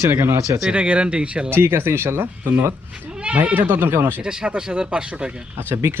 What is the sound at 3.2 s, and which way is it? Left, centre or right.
Speech, right.